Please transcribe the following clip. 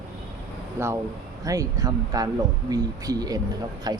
เราให้ทำการโหลด VPN นะครับ ใคร